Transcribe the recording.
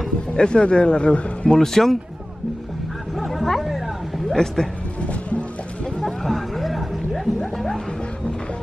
Ese es de la revolución. Este.